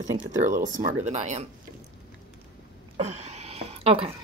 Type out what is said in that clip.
I think that they're a little smarter than I am. Okay.